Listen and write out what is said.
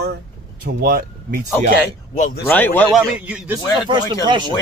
To what meets the eye. Well, this right? Well, I mean, this is the first impression.